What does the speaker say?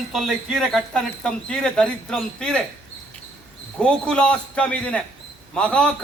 தொல்லை தீர, கட்டநட்டம் தீர, தரித்திரம் தீர, கோகுலாஷ்டமி தின மகா.